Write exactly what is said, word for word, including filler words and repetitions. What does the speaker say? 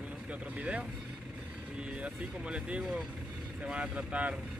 Unos que otros videos. Y así como les digo, se van a tratar.